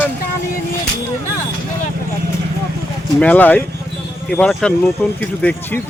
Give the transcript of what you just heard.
মেলায় এবার একটা নতুন কিছু দেখছি।